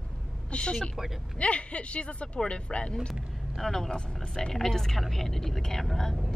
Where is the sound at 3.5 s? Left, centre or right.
Centre.